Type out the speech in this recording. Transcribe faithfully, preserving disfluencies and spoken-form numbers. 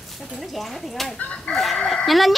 Nó vàng đó thì ơi. Nhanh lên.